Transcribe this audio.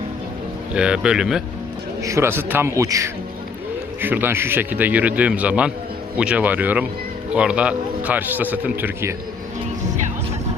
bölümü. Şurası tam uç. Şuradan şu şekilde yürüdüğüm zaman uca varıyorum. Orada karşıda zaten Türkiye.